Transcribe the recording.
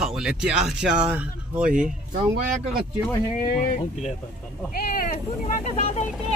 Hao le tia tia hoi. Kangvai a ka chiu he. Tuni ma ka jao dei te.